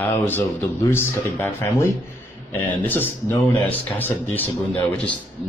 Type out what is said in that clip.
House of the Luis Katigbak family, and this is known as Casa de Segunda, which is